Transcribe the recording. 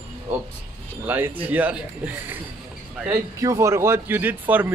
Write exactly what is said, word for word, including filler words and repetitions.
Oops, light here. Thank you for what you did for me.